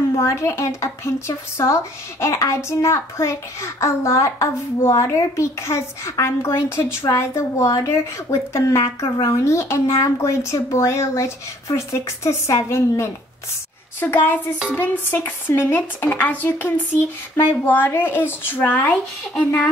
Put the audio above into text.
Water and a pinch of salt, and I did not put a lot of water because I'm going to dry the water with the macaroni, and now I'm going to boil it for 6 to 7 minutes. So guys, it's been 6 minutes, and as you can see, my water is dry, and now